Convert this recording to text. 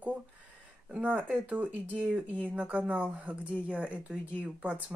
На эту идею и на канал, где я эту идею подсмотрела.